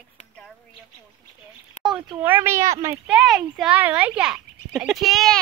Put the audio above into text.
From Diary of a Wimpy Kid. Oh, it's warming up my face. I like it. I can't.